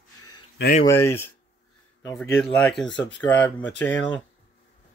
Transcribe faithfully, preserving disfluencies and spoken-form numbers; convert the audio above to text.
Anyways, don't forget to like and subscribe to my channel.